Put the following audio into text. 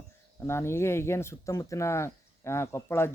ನಾನು ಈಗೇನು ಸುತ್ತಮುತ್ತಿನ ಕೊಪ್ಪಳ.